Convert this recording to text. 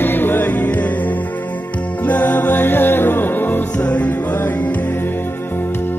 Lava ya rosa.